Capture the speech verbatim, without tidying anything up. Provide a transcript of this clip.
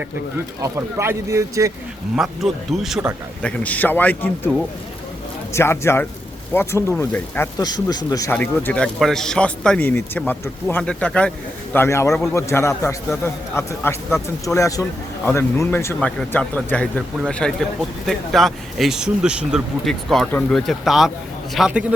একটা gift offer prize দিয়েছে মাত্র দুইশো টাকায়। দেখেন, সবাই কিন্তু যার যার পছন্দ অনুযায়ী এত সুন্দর সুন্দর শাড়িগুলো যেটা একবারে সস্তায় নিয়ে নিচ্ছে মাত্র টু হান্ড্রেড টাকায়। তো আমি আবারও বলবো, যারা আসতে আসতে আসতে চাচ্ছেন চলে আসুন আমাদের নূর ম্যানশন মার্কেটের চারতলা জাহিদের পূর্ণিমা শাড়িতে। প্রত্যেকটা এই সুন্দর সুন্দর বুটিক্স কটন রয়েছে, তার সাথে কিন্তু।